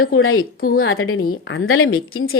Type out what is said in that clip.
కూడా ఎక్కువగా అతడిని అందలమెక్కించే.